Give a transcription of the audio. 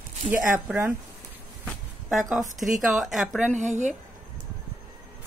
ये apron pack of 3 का apron है ये।